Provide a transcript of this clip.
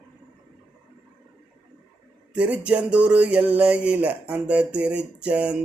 திருச்செந்தூர் எல்லையில் அந்த.